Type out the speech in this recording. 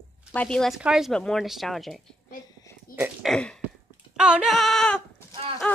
Might be less cards, but more nostalgic. Oh no!